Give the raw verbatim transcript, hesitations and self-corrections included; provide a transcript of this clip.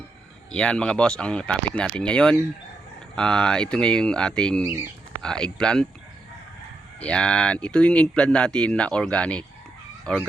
Yan mga boss, ang topic natin ngayon. Ah, ito ngayon ating ah, eggplant. Yan, ito yung eggplant natin na organic. Organic.